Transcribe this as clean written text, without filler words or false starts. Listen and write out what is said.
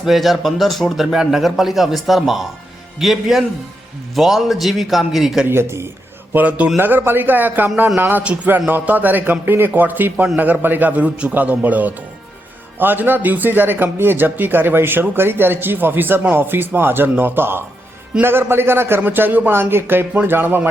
2015-16 દરમિયાન નગરપાલિકા વિસ્તારમાં ગેપિયન વોલ જેવી કામગીરી કરી હતી, પરંતુ નગરપાલિકાએ આ કામના નાણાં ચૂકવ્યા નહોતા, ત્યારે કંપનીને કોર્ટથી પણ નગરપાલિકા વિરુદ્ધ ચુકાદો મળ્યો હતો. આજના દિવસે જ્યારે કંપનીએ જપ્તી કાર્યવાહી શરૂ કરી ત્યારે ચીફ ઓફિસર પણ ઓફિસમાં હાજર નહોતા. નગરપાલિકાના કર્મચારીઓ પણ આ અંગે કંઈ પણ જાણવા માટે.